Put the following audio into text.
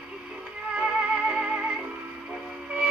И снег.